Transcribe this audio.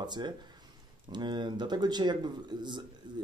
Dlatego dzisiaj jakby